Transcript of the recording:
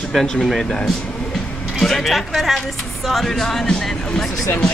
Benjamin made that. What I talk about how this is soldered on and then electrical.